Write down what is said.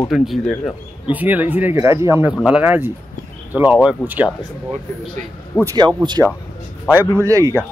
घुटन जी देख रहे हो, इसी ने गिराया जी, हमने थोड़ा लगाया जी। चलो आओ पूछ के आते हैं, पूछ के आओ, पूछ के आओ भाई। अभी मिल जाएगी क्या?